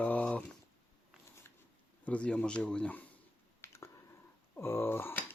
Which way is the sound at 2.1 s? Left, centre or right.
Left.